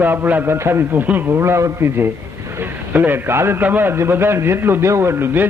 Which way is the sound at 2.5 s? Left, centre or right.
Right.